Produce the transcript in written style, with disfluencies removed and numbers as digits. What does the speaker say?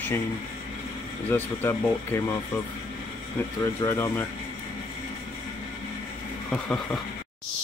Machine, because that's what that bolt came off of, and it threads right on there.